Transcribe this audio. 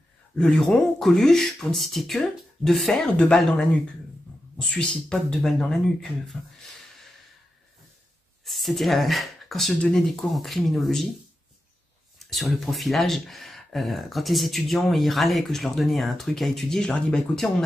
Le Luron, Coluche, pour ne citer que, Defferre, deux balles dans la nuque. On suicide pas de deux balles dans la nuque. Enfin, c'était quand je donnais des cours en criminologie sur le profilage, quand les étudiants ils râlaient que je leur donnais un truc à étudier, je leur dis bah écoutez, on